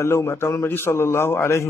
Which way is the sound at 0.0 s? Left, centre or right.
Left.